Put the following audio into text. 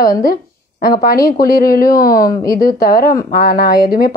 வந்து அங்கே பனி குளிரிலையும் இது தவிர நான் எதுவுமே.